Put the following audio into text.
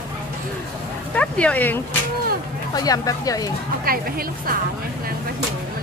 แป๊บเดียวเอง เขายำแป๊บเดียวเอง เอาไก่ไปให้ลูกสาวไงนางจะหิว